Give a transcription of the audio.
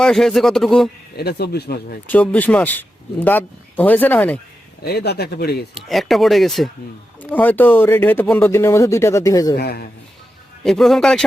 বয়স হয়েছে কতটুকু? এটা 24 মাস ভাই। 24 মাস। দাঁত হয়েছে না হয়নি? এই দাঁত একটা পড়ে গেছে। একটা পড়ে গেছে। হয়তো রেডি হয়তো 15 দিনের মধ্যে দুইটা দাঁতই হয়ে যাবে। হ্যাঁ। এই প্রথম কালেকশন।